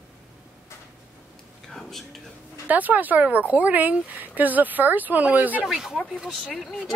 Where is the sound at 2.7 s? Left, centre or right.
Right.